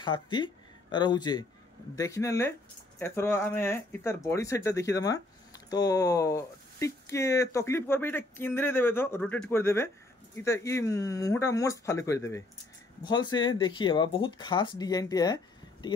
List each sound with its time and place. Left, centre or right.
0.0 s speech: centre